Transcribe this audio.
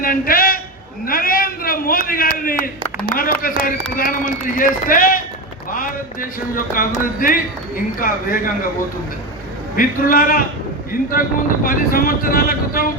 అంటే నరేంద్ర మోదీ గారిని మరొకసారి ప్రధానమంత్రి చేస్తే భారతదేశం యొక్క అభివృద్ధి ఇంకా వేగంగా పోతుంది. మిత్రులారా, ఇంతకుముందు 10 సంవత్సరాల క్రితం.